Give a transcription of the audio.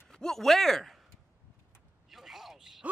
What? Where? Your house.